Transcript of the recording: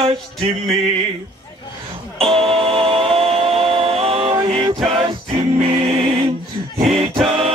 Touched me. Oh, he touched me. He touched.